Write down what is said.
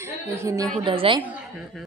সেইখিনি সোধা যায়।